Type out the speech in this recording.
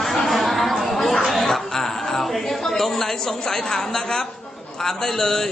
ครับเอาตรงไหนสงสัยถามนะครับ ถามได้เลย